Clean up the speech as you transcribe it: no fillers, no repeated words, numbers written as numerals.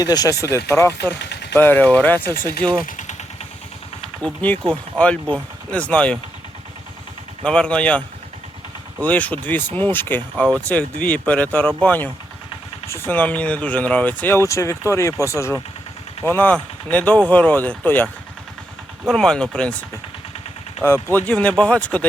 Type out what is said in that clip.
Їде ще сюди трактор, переоре це все діло. Клубніку, альбу, не знаю. Наверно, я лишу дві смужки, а оцих дві перетарабаню. Щось вона мені не дуже подобається. Я лучше Вікторії посажу. Вона недовго родить, то як? Нормально, в принципі. Плодів небагацько.